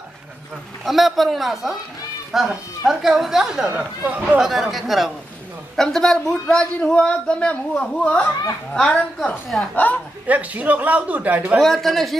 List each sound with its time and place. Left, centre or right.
0.8 s a man's voice: centre
3.6 s speech: centre
4.4 s a man's voice: centre; by 10.0 s left
10.2 s speech: centre
11.5 s a man's voice: centre